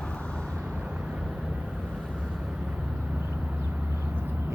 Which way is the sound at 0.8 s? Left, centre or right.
Centre.